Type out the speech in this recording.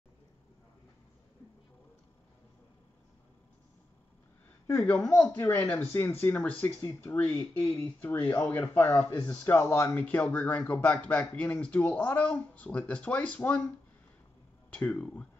Here we go, multi-random CNC number 6383. All we got to fire off is the Scott Laughton, Mikhail Grigorenko back-to-back beginnings dual auto. So we'll hit this twice. 1, 2.